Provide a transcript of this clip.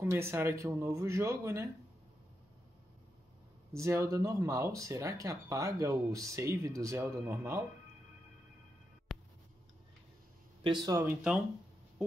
Começar aqui um novo jogo, né? Zelda normal. Será que apaga o save do Zelda normal? Pessoal, então o